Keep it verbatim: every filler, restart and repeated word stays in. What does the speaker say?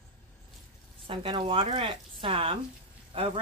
So I'm gonna water it some over.